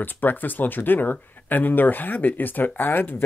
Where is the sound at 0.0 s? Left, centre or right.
Left.